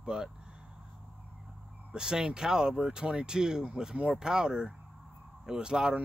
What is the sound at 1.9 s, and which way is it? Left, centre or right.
Speech, centre.